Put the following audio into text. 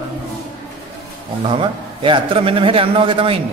ඔන්නහම එයා ඇත්තට මෙන්න මෙහෙට යනවා වගේ තමයි ඉන්නේ.